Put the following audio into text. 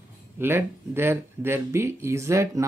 Let there be z.